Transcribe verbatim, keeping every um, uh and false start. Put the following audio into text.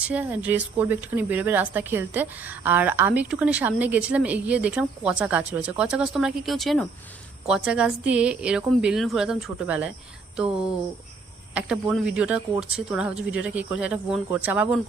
Dress করবে, একটুখানি বেরোবে রাস্তা খেলতে। আর আমি একটুখানি সামনে গেছিলাম, এগিয়ে দেখলাম কচা গাছ রয়েছে। কচা গাছ তোমরা কি কেউ চেনো? কচা গাছ দিয়ে এরকম বেলুন ফোলাতাম ছোটোবেলায়। তো একটা বোন ভিডিওটা করছে, তোমরা ভাবছো ভিডিওটা কে করছে, একটা বোন করছে, আমার বোন।